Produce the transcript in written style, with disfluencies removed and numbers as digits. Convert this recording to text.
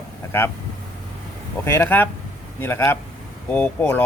นะครับ โอเคนะครับ นี่แหละครับโกโก้